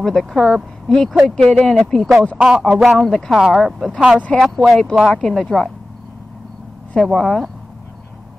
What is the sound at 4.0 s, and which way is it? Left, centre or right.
Speech, centre.